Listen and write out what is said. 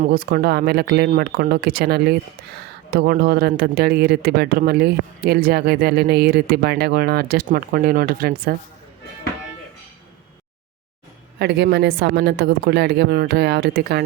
ಮುಗಿಸ್ಕೊಂಡು ಆಮೇಲೆ ಕ್ಲೀನ್ ಮಾಡಿಕೊಂಡು ಕಿಚನಲ್ಲಿ ತೊಗೊಂಡು ಹೋದ್ರಂತಂತೇಳಿ ಈ ರೀತಿ ಬೆಡ್ರೂಮಲ್ಲಿ ಎಲ್ಲಿ ಜಾಗ ಇದೆ ಅಲ್ಲಿನ ಈ ರೀತಿ ಬಾಂಡೆಗಳನ್ನ ಅಡ್ಜಸ್ಟ್ ಮಾಡ್ಕೊಂಡಿವಿ ನೋಡಿರಿ ಫ್ರೆಂಡ್ಸ. ಅಡುಗೆ ಮನೆ ಸಾಮಾನು ತೆಗೆದು ಕೂಡಲೇ ಅಡುಗೆ ಮನೆ ನೋಡ್ರಿ ಯಾವ ರೀತಿ.